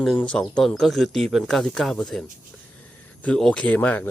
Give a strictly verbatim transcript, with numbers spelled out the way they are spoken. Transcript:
หนึ่งสองต้นก็คือตีเป็น เก้าสิบเก้าเปอร์เซ็นต์ คือโอเคมากเลย